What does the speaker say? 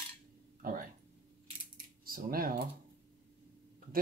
All right. So now